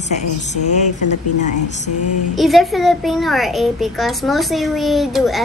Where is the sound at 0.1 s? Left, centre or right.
Centre.